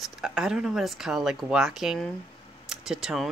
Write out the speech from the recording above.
I don't know what it's called, like walking to tone.